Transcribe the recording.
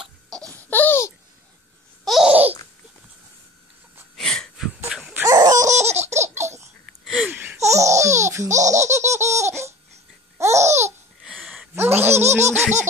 Vroom, vroom. Vroom, vroom, vroom.